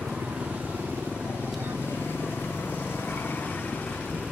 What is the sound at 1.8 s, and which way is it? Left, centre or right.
Vehicle, left.